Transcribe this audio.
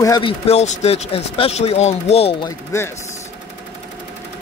Heavy fill stitch, and especially on wool like this.